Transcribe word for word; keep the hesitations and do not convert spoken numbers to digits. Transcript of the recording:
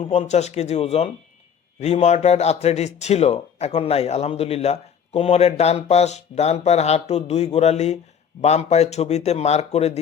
পঞ্চাশ কেজি ওজন, rheumatoid arthritis ছিল, এখন নাই আলহামদুলিল্লাহ। কোমরের ডান পাশ, ডান পায়ের হাঁটু, দুই গোড়ালি, বাম পায়ের ছবিতে মার্ক করে।